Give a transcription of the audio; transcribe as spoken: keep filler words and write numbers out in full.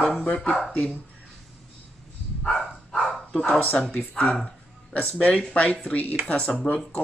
November fifteenth, two thousand fifteen. Raspberry Pi three, it has a broad